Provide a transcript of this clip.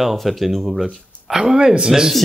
En fait, les nouveaux blocs. Ah ouais, Même si